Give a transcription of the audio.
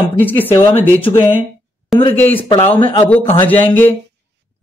Company की सेवा में दे चुके हैं। उम्र के इस पड़ाव में अब वो कहां जाएंगे?